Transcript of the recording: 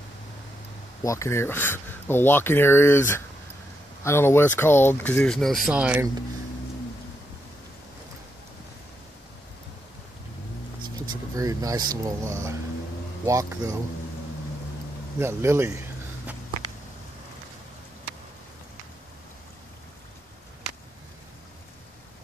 Walking area, well, walking areas. I don't know what it's called because there's no sign. This looks like a very nice little walk though. That lily.